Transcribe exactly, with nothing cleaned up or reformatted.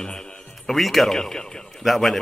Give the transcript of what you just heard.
A wee girl that I went to.